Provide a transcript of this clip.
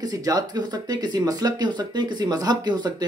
किसी जात के हो सकते हैं, किसी मसलक के हो सकते हैं, किसी मजहब के हो सकते हैं।